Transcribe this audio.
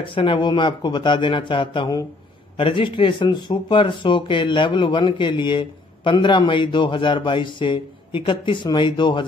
है वो मैं आपको बता देना चाहता हूँ। रजिस्ट्रेशन सुपर 100 के लेवल 1 के लिए 15 मई 2022 से 31 मई।